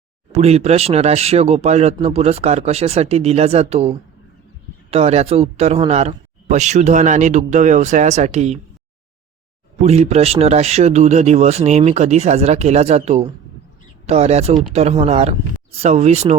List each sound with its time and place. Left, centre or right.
0.3 s a man's voice: right
9.8 s a man's voice: right